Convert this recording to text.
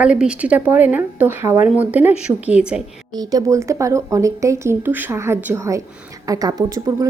সকালে বৃষ্টিটা পড়ে না তো হাওয়ার মধ্যে না শুকিয়ে যায়, এইটা বলতে পারো অনেকটাই কিন্তু সাহায্য হয়। আর কাপড় চোপড়গুলো।